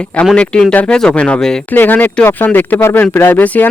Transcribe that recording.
এমন একটি interface open হবে। এখানে একটি অপশন দেখতে পারবেন প্রাইভেসি।